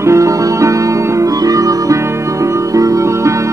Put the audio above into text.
(no speech)